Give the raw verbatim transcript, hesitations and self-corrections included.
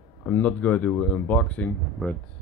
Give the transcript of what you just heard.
I'm not gonna do an unboxing, but.